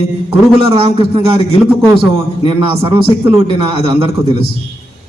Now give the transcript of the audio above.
కురుగుల రామకృష్ణ గారి గెలుపు కోసం నేను నా సర్వశక్తులు ఒడ్డినా అది అందరికీ తెలుసు.